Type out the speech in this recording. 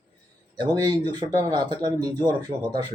এবং এই ইঞ্জেকশনটা না থাকলে আমি নিজেও অনেক সময় হতাশ।